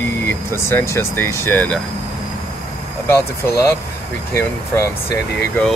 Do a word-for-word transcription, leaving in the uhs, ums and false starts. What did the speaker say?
The Placentia station about to fill up. We came from San Diego.